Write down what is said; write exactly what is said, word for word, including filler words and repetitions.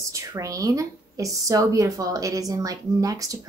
This train is so beautiful. It is in like next to